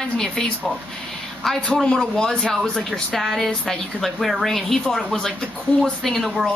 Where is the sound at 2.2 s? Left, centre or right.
Centre.